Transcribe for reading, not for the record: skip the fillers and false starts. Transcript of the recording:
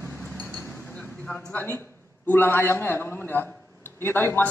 Nggak ketinggalan juga nih tulang ayamnya ya teman-teman ya. Ini tapi masih.